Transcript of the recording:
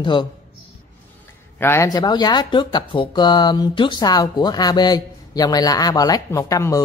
Thường. Rồi em sẽ báo giá trước cặp phuộc trước sau của AB. Dòng này là A Black 110.